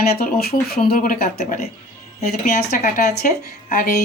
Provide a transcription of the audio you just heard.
মানে এত ও খুব সুন্দর করে কাটতে পারে। এই যে পেঁয়াজটা কাটা আছে, আর এই।